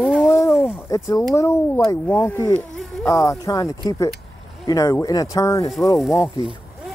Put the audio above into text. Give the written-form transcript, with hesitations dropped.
It's a little like wonky, trying to keep it, you know, in a turn, it's a little wonky.